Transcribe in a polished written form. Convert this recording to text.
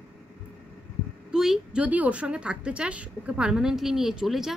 তুই যদি ওর সঙ্গে থাকতে চাস, ওকে পার্মানেন্টলি নিয়ে চলে যা।